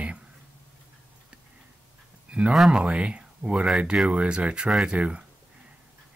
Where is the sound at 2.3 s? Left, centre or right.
Centre.